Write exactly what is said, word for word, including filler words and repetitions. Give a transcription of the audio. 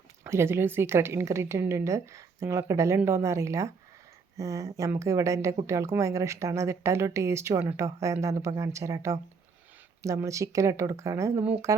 പിന്നെ ഇതിലൊരു secret ingredient ഉണ്ട്, നിങ്ങളൊക്കെ ഇടലുണ്ടോയെന്ന് അറിയില്ല. നമുക്ക് ഇവിടെ എന്റെ കുട്ടികൾക്കും ഭയങ്കര ഇഷ്ടമാണ്. അത് ഇട്ടാലൊരു ടേസ്റ്റുമാണ് കേട്ടോ. അതെന്താണെന്നിപ്പോൾ കാണിച്ചു തരാം കേട്ടോ. നമ്മൾ ചിക്കൻ ഇട്ട് കൊടുക്കുകയാണ്. ഇത് മൂക്കാൻ.